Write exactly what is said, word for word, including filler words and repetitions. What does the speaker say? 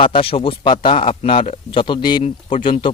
পাতা সবুজ পাতা আপনার যতদিন পর্যন্ত।